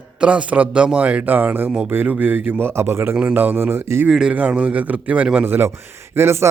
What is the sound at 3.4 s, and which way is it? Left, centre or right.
Speech, right.